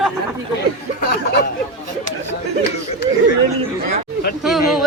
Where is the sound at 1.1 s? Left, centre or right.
Left.